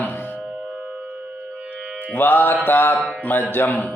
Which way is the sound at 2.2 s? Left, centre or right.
Left.